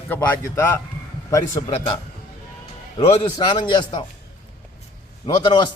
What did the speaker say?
బాధ్యత పరిశుభ్రత. రోజు స్నానం చేస్తాం, నూతన వస్త్రాలు.